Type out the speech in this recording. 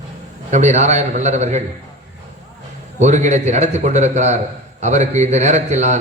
நம்முடைய நாராயண மல்லர் அவர்கள் ஒருங்கிணைத்து நடத்தி கொண்டிருக்கிறார். அவருக்கு இந்த நேரத்தில் நான்